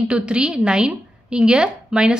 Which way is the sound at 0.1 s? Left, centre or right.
Right.